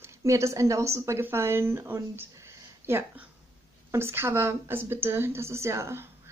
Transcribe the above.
Mir hat das Ende auch super gefallen und ja. Und das Cover, also bitte, das ist ja.